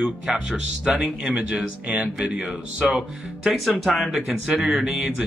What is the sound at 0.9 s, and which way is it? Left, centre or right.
Speech, right.